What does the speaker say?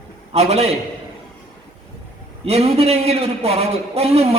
അവളെ എന്തിനെങ്കിലും ഒരു കുറവ് ഒന്ന്.